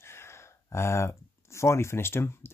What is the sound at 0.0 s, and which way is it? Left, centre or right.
Speech, left.